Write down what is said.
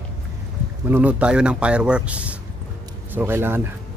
Manonood tayo ng fireworks. So kailangan.